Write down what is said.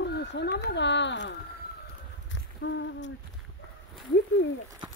소나무가 잎이.